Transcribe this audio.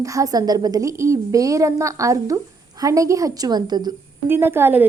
ಸಂದರ್ಭದಲ್ಲಿ ಈ ಬೇರನ್ನು ಅರ್ದು ಹಣೆಗೆ ಹಚ್ಚುವಂಥದ್ದು. ಹಿಂದಿನ ಕಾಲದಲ್ಲಿ.